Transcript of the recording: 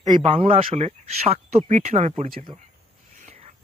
এই বাংলা আসলে শাক্তপীঠ নামে পরিচিত।